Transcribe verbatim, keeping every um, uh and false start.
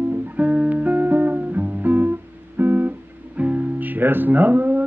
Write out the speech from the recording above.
Chestnut.